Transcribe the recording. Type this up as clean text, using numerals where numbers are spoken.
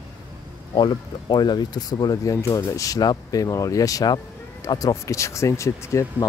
Olib oilaviy tursa bo'ladigan joylar, ishlab, bemalol yashab, atrofga chiqsang chetga.